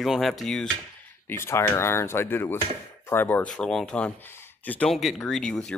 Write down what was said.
You don't have to use these tire irons. I did it with pry bars for a long time. Just don't get greedy with your